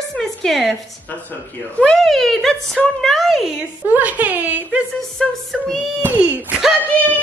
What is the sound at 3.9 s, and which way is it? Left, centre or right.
Speech, right.